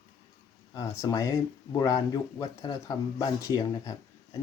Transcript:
สมัยโบราณยุควัฒนธรรมบ้านเชียงนะครับ